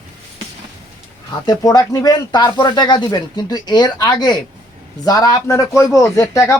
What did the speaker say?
হাতে প্রোডাক্ট নেবেন, তারপরে টাকা দিবেন। কিন্তু এর আগে যারা আপনারা কইব যে টাকা।